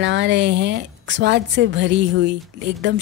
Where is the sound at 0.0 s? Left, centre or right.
Right.